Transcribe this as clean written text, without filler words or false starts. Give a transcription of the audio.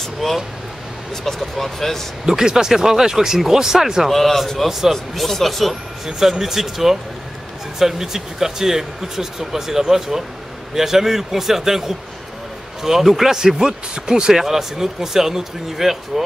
Sous-Bois, Espace 93. Donc Espace 93, je crois que c'est une grosse salle ça. Voilà, tu vois, grosse salle. C'est une grosse salle, tu vois. C'est une salle mythique, tu vois. C'est une salle mythique du quartier, il y a eu beaucoup de choses qui sont passées là-bas, tu vois. Mais il n'y a jamais eu le concert d'un groupe, tu vois. Donc là, c'est votre concert. Voilà, c'est notre concert, notre univers, tu vois.